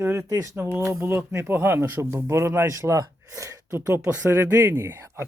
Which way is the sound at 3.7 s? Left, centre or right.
Right.